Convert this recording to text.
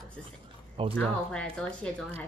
是谁？我知道。然后我回来之后卸妆还。